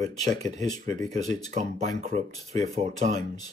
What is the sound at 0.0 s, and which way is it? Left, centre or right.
Speech, right.